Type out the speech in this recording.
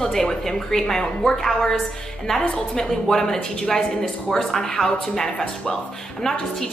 Day with him, create my own work hours, and that is ultimately what I'm going to teach you guys in this course on how to manifest wealth. I'm not just teaching